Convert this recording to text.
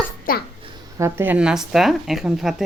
ফাতেহার নাস্তা এখন। ফাতেহা।